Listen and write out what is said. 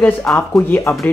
guys आपको ये update